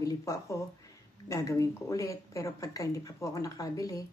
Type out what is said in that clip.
Bili po ako, gagawin ko ulit. Pero pagka hindi pa po ako nakabili,